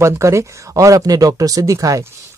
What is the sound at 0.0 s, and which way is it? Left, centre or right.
Speech, right.